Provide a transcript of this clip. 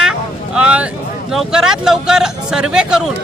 लवकरात लवकर सर्वे करून.